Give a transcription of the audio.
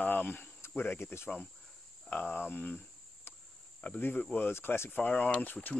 Where did I get this from? I believe it was Classic Firearms for